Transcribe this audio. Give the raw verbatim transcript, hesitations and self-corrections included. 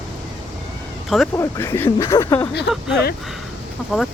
다대포 갈 걸 그랬나? 왜? 아, 다대포.